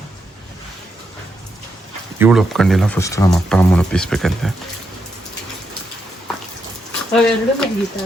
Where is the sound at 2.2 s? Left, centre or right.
Centre.